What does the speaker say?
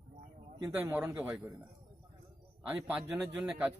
কিন্তু আমি মরণকে ভয় করি না। আমি পাঁচজনের জন্য কাজ।